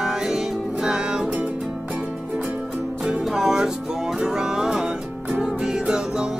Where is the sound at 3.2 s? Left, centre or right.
Centre.